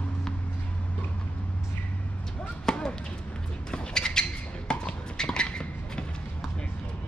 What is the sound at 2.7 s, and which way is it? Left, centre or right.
Basketball bounce, centre.